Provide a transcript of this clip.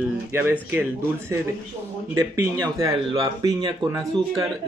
Ya ves que el dulce de piña, o sea, la piña con azúcar.